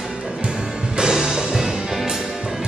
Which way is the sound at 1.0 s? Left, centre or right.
Centre.